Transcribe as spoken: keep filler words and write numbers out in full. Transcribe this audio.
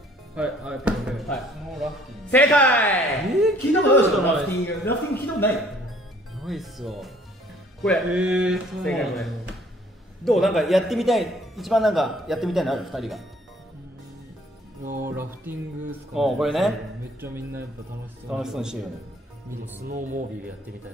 はいはい、ピンはい。スノーラフティング。正解。えー、聞いたことないでしょ、ラフティング。ラフティング聞いたことない。ないっすわ。これ。えー、正解これ。どう？なんかやってみたい、一番なんかやってみたいのある？二人が。いやー、ラフティングっすかね。お、これね。めっちゃみんなやっぱ楽しそう。楽しそうにしてるよね。でもスノーモービルやってみたい。